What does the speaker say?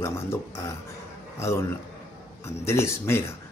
Programando a don Andrés Mera.